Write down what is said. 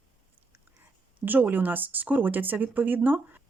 Джоулі у нас скоротяться відповідно.